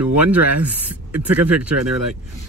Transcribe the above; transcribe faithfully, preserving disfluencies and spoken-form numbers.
One dress, took a picture, and they were like,